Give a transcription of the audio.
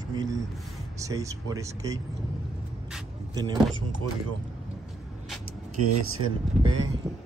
2006 Ford Escape. Tenemos un código que es el P.